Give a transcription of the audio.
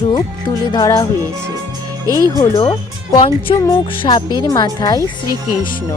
রূপ তুলে ধরা হয়েছে। এই হলো পঞ্চমুখ সাপের মাথায় শ্রীকৃষ্ণ।